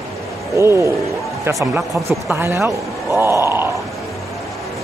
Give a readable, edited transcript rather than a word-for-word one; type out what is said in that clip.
โอ้ จะสำลักความสุขตายแล้วอ้อ